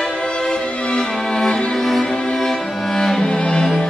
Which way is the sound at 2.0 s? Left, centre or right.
Left.